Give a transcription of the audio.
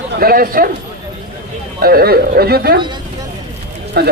যারা এসছেন, অযোধ্যা।